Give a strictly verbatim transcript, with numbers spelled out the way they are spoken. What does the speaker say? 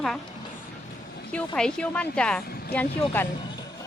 ค่ะ คิวไผคิวมั่นจ้ะเปลี่ยนคิวกัน